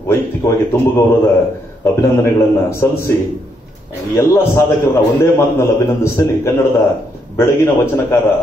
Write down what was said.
ವೈಯಕ್ತಿಕವಾಗಿ ತುಂಬ ಗೌರವದ ಅಭಿನಂದನೆಗಳನ್ನ ಸಲ್ಲಿಸಿ ಈ ಎಲ್ಲ ಸಾಧಕರನ್ನ ಒಂದೇ ಮಾತಿನಲ್ಲಿ ಅಭಿನಂದಿಸ್ತೇನೆ. ಕನ್ನಡದ ಬೆಳಗಿನ ವಚನಕಾರ.